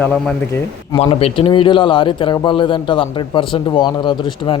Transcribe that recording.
చాలా మందికి. మొన్న పెట్టిన వీడియోలో ఆ లారీ తిరగబడలేదంటే అది 100% ఓనర్ అదృష్టమే.